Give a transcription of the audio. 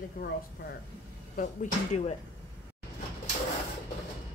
The gross part, but we can do it.